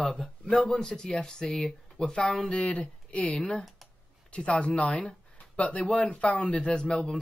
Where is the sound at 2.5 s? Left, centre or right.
Left.